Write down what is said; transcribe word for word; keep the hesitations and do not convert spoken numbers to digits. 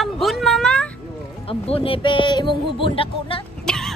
Ambon, mama. Ambon eh, pe imong hubon dako na.